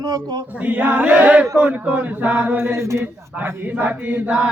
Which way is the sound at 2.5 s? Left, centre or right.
Right.